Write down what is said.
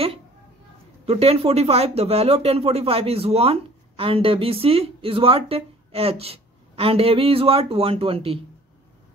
तो tan 45, the value of tan 45 is 1 and BC is what? H, and AB is what? 120.